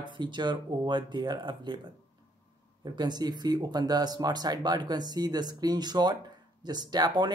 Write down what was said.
Feature over there available. You can see if we open the smart sidebar, you can see the screenshot. Just tap on